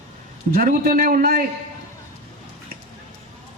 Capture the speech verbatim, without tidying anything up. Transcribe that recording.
జరుగుతూనే ఉన్నాయి.